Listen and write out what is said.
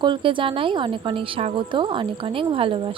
সকলকে জানাই অনেক অনেক স্বাগত, অনেক অনেক ভালোবাসা।